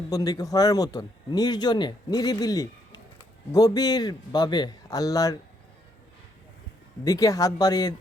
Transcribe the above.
বন্দিকে করার মতন নির্জনে নিরিবিলি গভীরভাবে আল্লাহর দিকে হাত বাড়িয়ে।